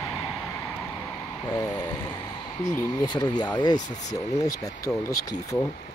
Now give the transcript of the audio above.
Le linee ferroviarie e le stazioni rispetto allo schifo.